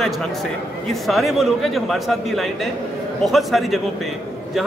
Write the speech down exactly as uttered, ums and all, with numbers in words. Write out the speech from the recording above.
है झंग से। ये सारे वो लोग हैं जो हमारे साथ भी अलाइंड हैं। बहुत सारी जगहों पे जहाँ।